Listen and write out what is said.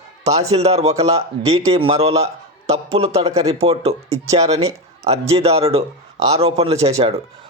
తహసీల్దార్ ఒకలా, డీటీ మరోలా తప్పులు తడక రిపోర్టు ఇచ్చారని అర్జీదారుడు ఆరోపణలు చేశాడు.